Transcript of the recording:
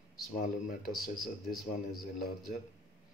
Smaller metastasis, this one is a larger.